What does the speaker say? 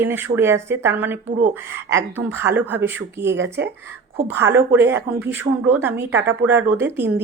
টেনে সরে আসছে, তার মানে পুরো একদম ভালোভাবে শুকিয়ে গেছে। খুব ভালো করে এখন ভীষণ রোদ, আমি টাটাপোড়া রোদে 3 দিন।